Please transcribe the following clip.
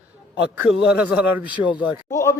Akıllara zarar bir şey oldu arkadaşlar. Bu abi.